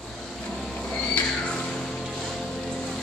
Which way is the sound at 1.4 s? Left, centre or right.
Centre.